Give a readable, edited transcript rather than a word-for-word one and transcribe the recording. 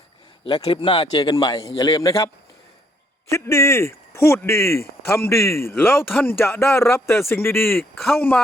และคลิปหน้าเจอกันใหม่ อย่าลืมนะครับ คิดดีพูดดีทำดี แล้วท่านจะได้รับแต่สิ่งดีๆ เข้ามา